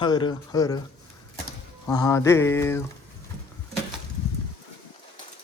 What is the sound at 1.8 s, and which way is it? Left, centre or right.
Speech, centre.